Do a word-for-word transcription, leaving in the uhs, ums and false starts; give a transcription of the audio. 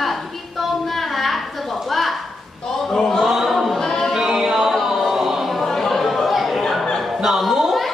พี่โต้งน่ารักจะบอกว่า 너무 귀여워. 너무.